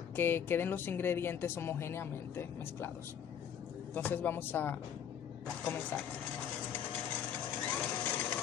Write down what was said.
Que queden los ingredientes homogéneamente mezclados. Entonces vamos a comenzar.